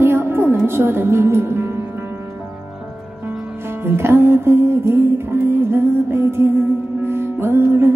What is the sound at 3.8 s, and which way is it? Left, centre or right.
Music, right.